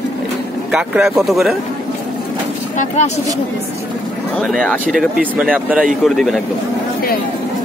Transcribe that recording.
কাঁকড়া কত করে? কাঁকড়া 80 টাকা পিস। মানে 80 টাকা পিস, মানে আপনারা ই করে দিবেন একদম।